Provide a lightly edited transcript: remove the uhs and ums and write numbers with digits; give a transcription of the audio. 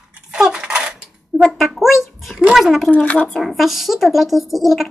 Сет вот такой. Можно, например, взять защиту для кисти или как